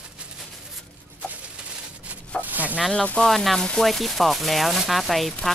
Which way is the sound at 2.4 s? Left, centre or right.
Right.